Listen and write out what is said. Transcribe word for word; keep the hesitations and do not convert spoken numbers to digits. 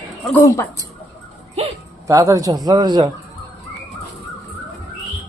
ওর ঘুম পাচ্ছে। তাড়াতাড়ি চল, তাড়াতাড়ি চল।